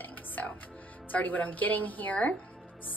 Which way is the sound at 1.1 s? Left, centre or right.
Left.